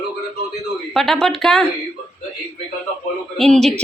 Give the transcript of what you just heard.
पटापट खा. इंजेक्शन.